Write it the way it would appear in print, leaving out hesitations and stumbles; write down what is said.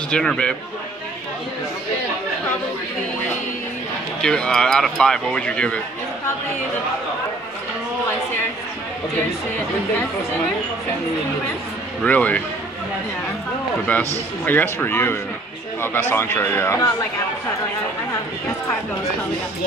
Dinner, babe? Probably. Give it, out of 5, what would you give it? It's probably the, do I dare say it, the best dinner in France? Really? Yeah. The best? I guess for you, yeah. Best entree, yeah. Not like appetite, like I have escargot is probably.